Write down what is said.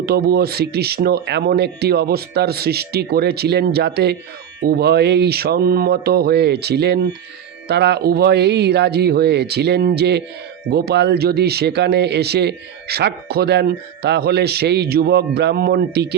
তবুও শ্রীকৃষ্ণ এমন একটি অবস্থার সৃষ্টি করেছিলেন যাতে উভয়েই সম্মত হয়েছিলেন। তারা উভয়েই রাজি হয়েছিলেন যে গোপাল যদি সেখানে এসে সাক্ষ্য দেন, তাহলে সেই যুবক ব্রাহ্মণটিকে।